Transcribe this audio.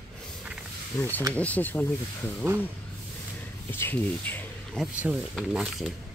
So this is one of the pearl. It's huge, absolutely massive.